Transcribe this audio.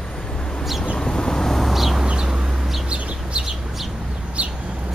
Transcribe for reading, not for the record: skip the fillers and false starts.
(no speech)